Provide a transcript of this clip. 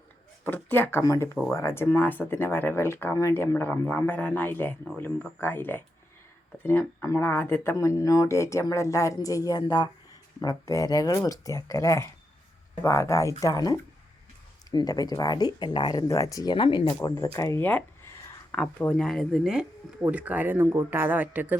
വൃത്തിയാക്കാൻ വേണ്ടി പോവുക. റജബ് മാസത്തിനെ വരവേൽക്കാൻ വേണ്ടി നമ്മുടെ റമളാൻ വരാനായില്ലേ, നോലുമ്പൊക്കെ ആയില്ലേ. അപ്പത്തിന് നമ്മളാദ്യത്തെ മുന്നോടിയായിട്ട് നമ്മളെല്ലാവരും ചെയ്യുക എന്താ, നമ്മളെ പെരകൾ വൃത്തിയാക്കല്ലേ ഭാഗമായിട്ടാണ് എന്റെ പരിപാടി. എല്ലാവരും ദുആ ചെയ്യണം എന്നെ കൊണ്ടത് കഴിയാൻ. അപ്പോൾ ഞാനിതിന് കൂലിക്കാരൊന്നും കൂട്ടാതെ ഒറ്റക്ക്.